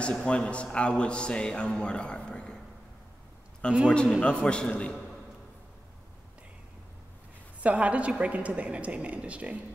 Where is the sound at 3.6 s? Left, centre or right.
Centre.